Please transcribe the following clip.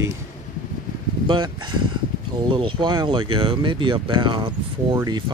But a little while ago, maybe about 45